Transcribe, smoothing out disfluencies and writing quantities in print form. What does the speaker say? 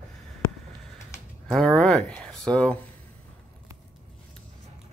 All right, so.